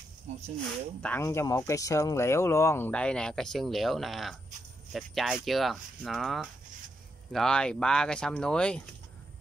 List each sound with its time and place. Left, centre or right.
0.3 s speech: right
1.0 s speech: centre